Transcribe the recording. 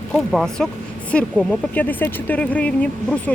Ковбасок, сир комо по 54 гривні, брусочок.